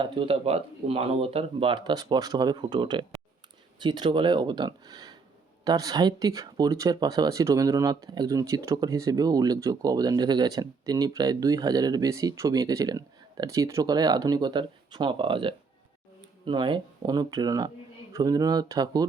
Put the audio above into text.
জাতীয়তাবাদ ও মানবতার বার্তা স্পষ্টভাবে ফুটে ওঠে। চিত্রকলায় অবদান। তার সাহিত্যিক পরিচয়ের পাশাপাশি রবীন্দ্রনাথ একজন চিত্রকর হিসেবেও উল্লেখযোগ্য অবদান রেখে গেছেন। তিনি প্রায় 2000-এর বেশি ছবি এঁকেছিলেন। তার চিত্রকলায় আধুনিকতার ছোঁয়া পাওয়া যায়। 9, অনুপ্রেরণা। রবীন্দ্রনাথ ঠাকুর।